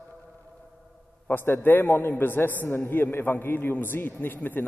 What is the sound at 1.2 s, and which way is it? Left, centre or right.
A man's voice, left.